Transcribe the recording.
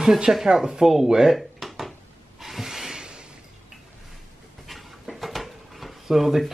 I'm going to check out the full weight. So the